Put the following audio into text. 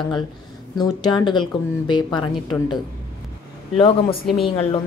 തങ്ങൾ നൂറ്റാണ്ടുകൾക്ക് മുൻപേ പറഞ്ഞിട്ടുണ്ട്. ലോക മുസ്ലിമീങ്ങൾ.